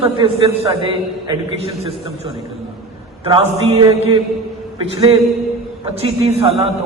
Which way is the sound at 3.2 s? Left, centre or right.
Centre.